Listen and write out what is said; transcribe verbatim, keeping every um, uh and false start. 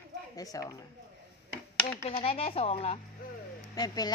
ได้สองละเป็นเป็นอะไรได้สองเหรอ เป็นเป็น